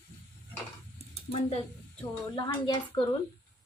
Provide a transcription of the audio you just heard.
मंद लहान गॅस करून.